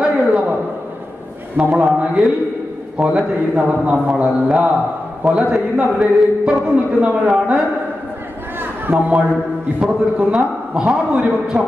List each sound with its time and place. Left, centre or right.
0.0 s a sound: centre
1.6 s a man's voice: right
3.0 s a man's voice: right
8.9 s a man's voice: right
9.8 s a man's voice: centre